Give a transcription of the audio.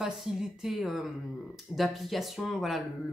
Facilité d'application, voilà, le